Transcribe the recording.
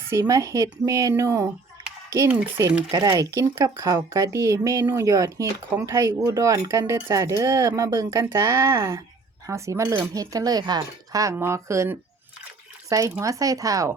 สิมาเฮ็ดเมนู กินเส้นก็ได้ กินกับข้าวก็ดี เมนูยอดฮิตของไทยอุดรกันเด้อจ้าเด้อ มาเบิ่งกันจ้า เฮาสิมาเริ่มเฮ็ดกันเลยค่ะ ค้างหม้อขึ้น ใส่หัวไชเท้า